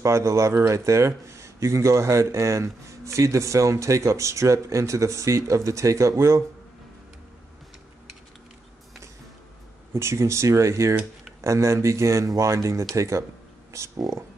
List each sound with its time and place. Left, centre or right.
0.0 s speech: right
9.9 s speech: right